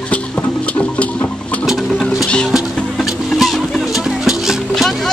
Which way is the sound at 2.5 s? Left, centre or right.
Centre.